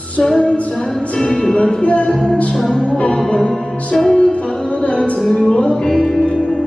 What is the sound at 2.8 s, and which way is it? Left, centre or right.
Music, left.